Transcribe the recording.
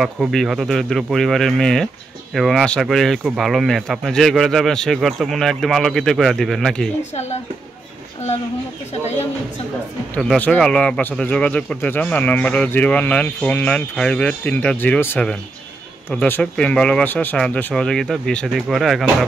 খুবই হতদরিদ্র পরিবারের মেয়ে এবং আশা করি খুব ভালো মেয়ে। তো আপনি যে ঘরে যাবেন সেই ঘর তো মনে হয় একদম আলোকিত করে দিবেন নাকি? ইনশাআল্লাহ, আল্লাহর রহমতে সেটাই আমি ইচ্ছা করছি। তো দর্শক, আলো আপনার সাথে যোগাযোগ করতে চান, তার নাম্বার হলো 01949583007। তো দর্শক, প্রেম ভালোবাসা সাহায্য সহযোগিতা বিয়ে শাদী করে এখন।